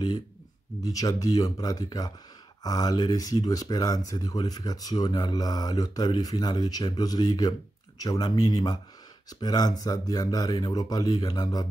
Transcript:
Dice addio in pratica alle residue speranze di qualificazione alle ottavi di finale di Champions League. C'è una minima speranza di andare in Europa League andando a